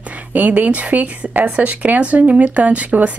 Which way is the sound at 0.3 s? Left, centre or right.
Right.